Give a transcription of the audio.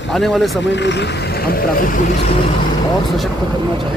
आने वाले समय में भी हम ट्रैफिक पुलिस को और सशक्त करना चाहेंगे।